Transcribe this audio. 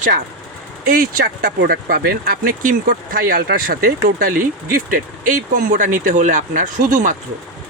4, এই চারটা প্রোডাক্ট পাবেন আপনি কিমকট থাই আলট্রার সাথে টোটালি গিফটেড। এই কম্বোটা নিতে হলে আপনার শুধুমাত্র